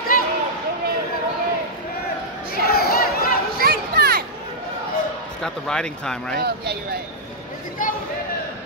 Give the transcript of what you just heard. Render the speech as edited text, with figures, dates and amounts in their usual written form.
It's got the riding time, right? Oh, yeah, you're right.